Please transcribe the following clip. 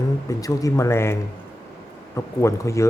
เป็นช่วงที่แมลง รบกวนเขาเยอะ